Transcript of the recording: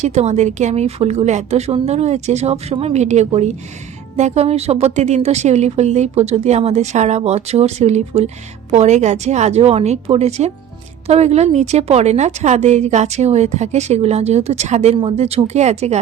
তোমাদেরকে আমি ফুলগুলো এত সুন্দর হয়েছে, সব সময় ভিডিও করি। দেখো আমি সব প্রতিদিন তো শিউলি ফুল দিয়েই পুজো দিই, আমাদের সারা বছর শিউলি ফুল পড়ে গেছে, আজও অনেক পড়েছে। তবে এগুলো নিচে পড়ে না, ছাদে গাছে হয়ে থাকে সেগুলো, যেহেতু ছাদের মধ্যে ঝুঁকে আছে।